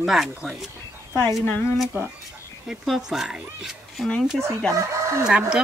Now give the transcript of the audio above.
บ้านข่อย ฝ้ายหรือหนังนั่นก็ เห็ดพัวฝ้าย ข้างในมันคือสีดำ มันดำตัว